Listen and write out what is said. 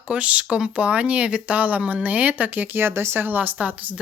Також компанія вітала мене, так як я досягла статус.